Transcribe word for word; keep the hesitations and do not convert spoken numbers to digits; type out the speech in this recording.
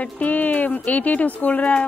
ଏଠି ଏଇଠି ଏଇଠି ସ୍କୁଲରେ।